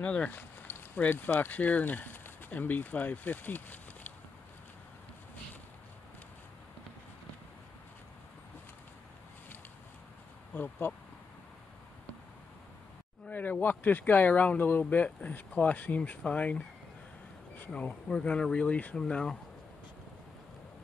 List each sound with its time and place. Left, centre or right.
0.0 s speech: left
10.5 s speech: left
13.3 s speech: left
17.7 s speech: centre